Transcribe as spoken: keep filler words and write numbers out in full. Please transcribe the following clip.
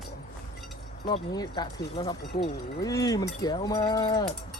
รอบนี้กะถึกแล้วครับ โอ้โหมันแจ๋วมาก